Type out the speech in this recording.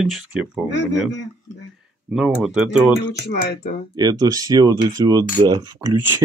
По-моему, нет? Да. Ну вот, это вот. Я Не учла этого. Это все вот эти вот, да, включения.